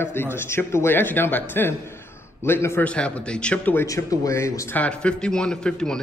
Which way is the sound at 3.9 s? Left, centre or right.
Left.